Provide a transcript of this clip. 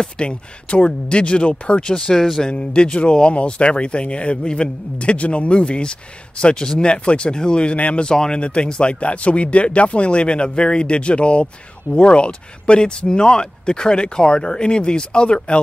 Shifting toward digital purchases and digital almost everything, even digital movies such as Netflix and Hulu and Amazon and the things like that. So we definitely live in a very digital world, but it's not the credit card or any of these other